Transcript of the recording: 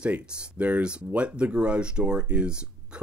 States. There's what the garage door is